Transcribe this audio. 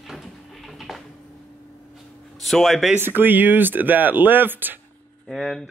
So I basically used that lift and